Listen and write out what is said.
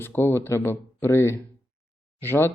Обов'язково треба прижати.